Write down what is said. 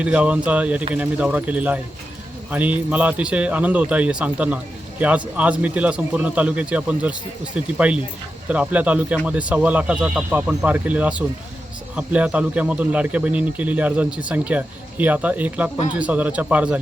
गावांचा या ठिकाणी आम्ही दौरा केलेला आहे आणि मला अतिशय आनंद होत आहे हे सांगताना की आज मितीला संपूर्ण तालुक्याची आपण जर स्थिती पाहिली तर आपल्या तालुक्यामध्ये 1.25 लाखाचा टप्पा आपण पार केलेला असून आपल्या तालुक्यामधून लाडक्या बहिणींनी केलेली अर्जांची संख्या ही आता 1,25,000च्या पार झाली.